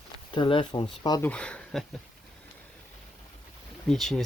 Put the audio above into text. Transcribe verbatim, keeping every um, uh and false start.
Telefon spadł. Nic się nie